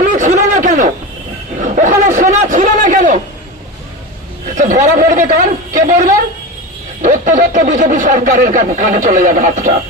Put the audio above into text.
ছিল না কেন? ওখানে সেনা ছিল না কেন? তো ধরা পড়বে কার? কে পড়বে? ধরতে ধরতে বিজেপি সরকারের কাঁধে চলে যাবে হাতটা।